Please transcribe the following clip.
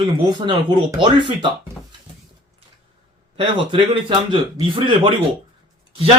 몬스터 한 장을 고르고 버릴 수 있다. 패에서 드래그니트 암즈 미수리를 버리고 기잘.